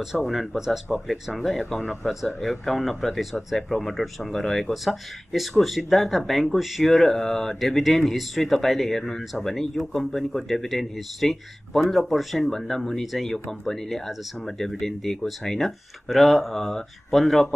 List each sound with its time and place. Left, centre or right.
0.0 s speech: centre